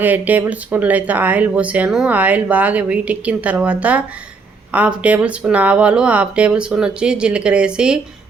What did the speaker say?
Table స్పూన్లు అయితే oil పోసాను. ఆయిల్ బాగా వీటెక్కిన తర్వాత half table spoon ఆవాలు, half table spoon వచ్చి జీలకర్ర వేసి.